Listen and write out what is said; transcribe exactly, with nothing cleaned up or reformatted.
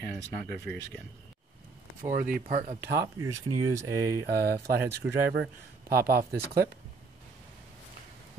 and it's not good for your skin. For the part up top, you're just gonna use a uh, flathead screwdriver, pop off this clip.